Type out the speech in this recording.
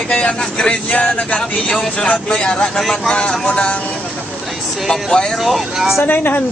Kay ang screen niya nagatiyog, sunod may ara naman nga amo ng barbed wire, oh. Sa 900.